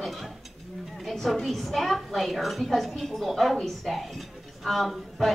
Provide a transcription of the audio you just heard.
And so we staff later because people will always stay. But